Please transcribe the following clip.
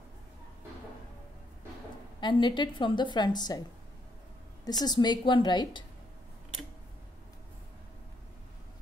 and knit it from the front side. This is make one right.